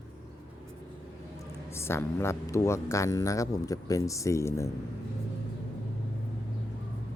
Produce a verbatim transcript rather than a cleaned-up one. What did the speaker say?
สำหรับตัวกันนะครับผมจะเป็น สี่ หนึ่ง